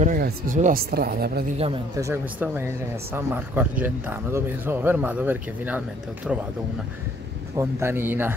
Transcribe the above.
Ragazzi, sulla strada praticamente c'è questo paese che è San Marco Argentano, dove mi sono fermato perché finalmente ho trovato una fontanina.